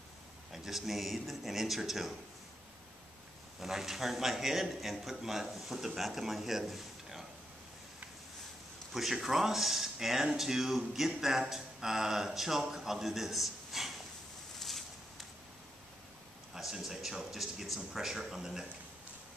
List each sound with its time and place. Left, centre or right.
0.5 s a man's voice: centre
3.5 s a man's voice: centre
8.9 s speech: centre
16.8 s speech: centre